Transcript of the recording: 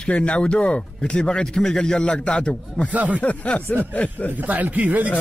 كاين نعاودوه، قلت لي باغي تكمل، قال لي يلاه قطعته. قطع الكيف هذيك.